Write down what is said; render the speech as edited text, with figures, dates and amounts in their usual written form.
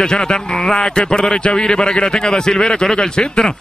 Jonathan Rack por derecha viene para que la tenga Da Silvera, coloca el centro.